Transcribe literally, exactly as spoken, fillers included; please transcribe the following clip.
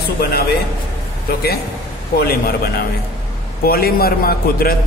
શું બનાવે? તો કે પોલિમર બનાવે. પોલિમરમાં કુદરત.